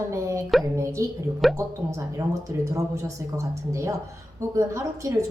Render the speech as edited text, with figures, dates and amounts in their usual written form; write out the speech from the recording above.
갈매기 그리고 벚꽃동산 이런 것들을 들어보셨을 것 같은데요. 혹은 하루키를